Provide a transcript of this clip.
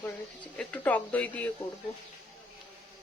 করে রেখেছি, একটু টক দই দিয়ে করব।